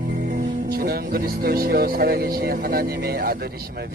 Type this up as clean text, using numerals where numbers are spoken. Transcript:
주는 그리스도시요 살아계신 하나님의 아들이심을.